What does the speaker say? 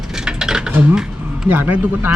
ผมอยากได้ตุ๊กตา